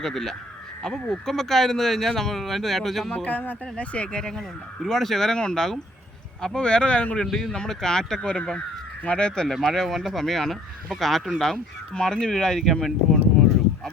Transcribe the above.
വെക്കത്തില്ല. അപ്പോൾ പൊക്കം വെക്കാതിരുന്ന് കഴിഞ്ഞാൽ നമ്മൾ അതിന്റെ നേട്ടം വെച്ചാൽ പൊക്കം വെക്കാൻ മാത്രമല്ല, ശേഖരങ്ങളുണ്ടാവും. ഒരുപാട് ശേഖരങ്ങളുണ്ടാകും. അപ്പോൾ വേറെ കാര്യം കൂടി ഉണ്ട്. ഈ നമ്മൾ കാറ്റൊക്കെ വരുമ്പം മഴയത്തല്ലേ, മഴ പോകേണ്ട സമയമാണ്. അപ്പോൾ കാറ്റുണ്ടാകും, മറിഞ്ഞ് വീഴാതിരിക്കാൻ വേണ്ടി വരും.